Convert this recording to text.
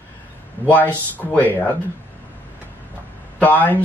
Y squared times